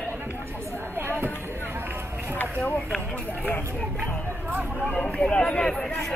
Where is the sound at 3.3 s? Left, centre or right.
Left.